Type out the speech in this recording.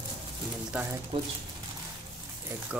मिलता है कुछ एक।